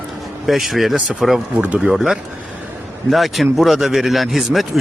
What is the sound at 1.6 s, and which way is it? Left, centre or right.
Speech, centre.